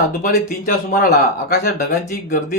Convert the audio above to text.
दुपारी 3च्या सुमाराला आकाशात ढगांची गर्दी.